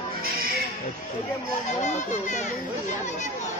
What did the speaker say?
এই যে ময়ূর তো, ওটা ময়ূরই।